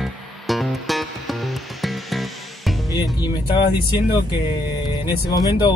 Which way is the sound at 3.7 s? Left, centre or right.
Centre.